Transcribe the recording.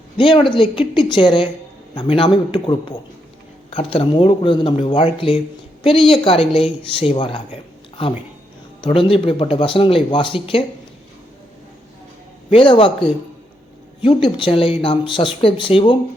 தேவனிடத்திலே கிட்டி சேர நம்மை நாமே விட்டு கொடுப்போம். கர்த்தர் நம்மோடு கூட இருந்து நம்முடைய வாழ்க்கையிலே பெரிய காரியங்களை செய்வாராக. ஆமென். தொடர்ந்து இப்படிப்பட்ட வசனங்களை வாசிக்க வேதவாக்கு யூடியூப் சேனலை நாம் சப்ஸ்கிரைப் செய்வோம்.